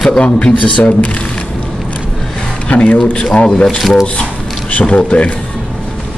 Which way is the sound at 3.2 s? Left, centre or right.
Left.